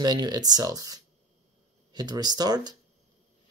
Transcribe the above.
Menu itself. Hit restart.